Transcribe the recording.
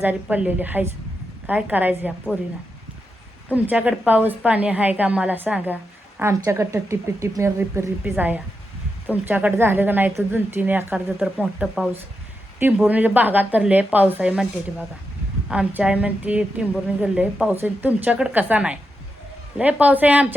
आजारी पडलेली आहेच. काय करायचं ह्या पोरीनं? तुमच्याकडे पाऊस पाणी आहे का मला सांगा. आमच्याकडं तर टिपी टिपी रिपी रिपी जाया. तुमच्याकडे झालं का नाही तर 2-3 एकर तर मोठं पाऊस. टेंभुर्णीच्या भागात तर लय पाऊस आहे म्हणते ती बघा. आमच्या आई म्हणते टेंभुर्णी लय पाऊस आहे, तुमच्याकडे कसा नाही? लय पाऊस आहे आमच्या.